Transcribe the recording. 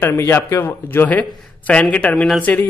ये आपके जो है फैन के टर्मिनल से।